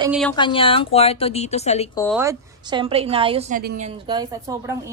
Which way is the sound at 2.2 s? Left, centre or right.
Centre.